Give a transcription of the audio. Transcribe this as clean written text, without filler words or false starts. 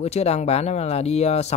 Bữa trước đang bán là đi.